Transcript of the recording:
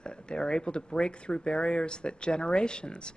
They are able to break through barriers that generations